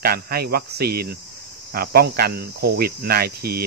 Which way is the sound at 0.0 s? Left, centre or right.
Right.